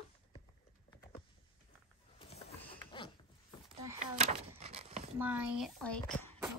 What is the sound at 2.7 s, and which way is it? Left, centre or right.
Zipper, centre.